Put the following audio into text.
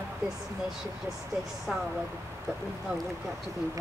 This nation to stay solid, but we know we've got to be.